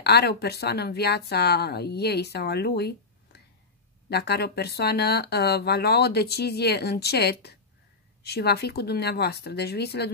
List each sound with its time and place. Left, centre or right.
0.0 s speech: left
4.1 s speech: left